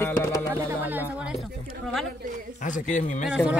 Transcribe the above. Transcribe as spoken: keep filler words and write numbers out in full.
La, la, la, la, la, la. Probalo. Ah, sí, aquí es mi mesa.